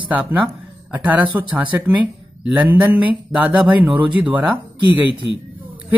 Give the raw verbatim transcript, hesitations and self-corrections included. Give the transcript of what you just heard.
स्थापना अठारह सौ छियासठ में लंदन में दादा भाई नौरोजी द्वारा की गई थी। फिर।